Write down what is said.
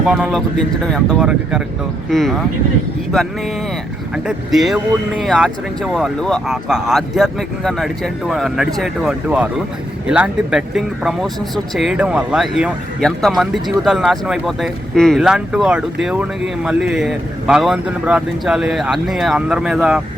కోణంలోకి దించడం ఎంతవరకు కరెక్ట్? ఇవన్నీ అంటే దేవుణ్ణి ఆచరించే వాళ్ళు, ఆధ్యాత్మికంగా నడిచేటువంటి వారు ఇలాంటి బెట్టింగ్ ప్రమోషన్స్ చేయడం వల్ల ఎంతమంది జీవితాలు నాశనం అయిపోతాయి. ఇలాంటి వాడు దేవునికి మళ్ళీ భగవంతుని ప్రార్థించాలి, అన్ని అందరి మీద.